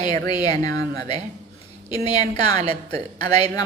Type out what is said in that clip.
Share ചെയ്യാനാണ് വന്നത്. ഇന്ന് ഞാൻ കാലത്ത്, അതായത്